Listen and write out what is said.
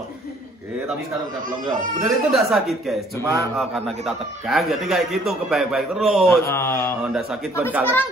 Oke, tapi sekarang udah plong ya. Sebenarnya itu enggak sakit, guys. Cuma karena kita tegang jadi kayak gitu, kebayang-bayang terus. Oh, enggak sakit buat kalian.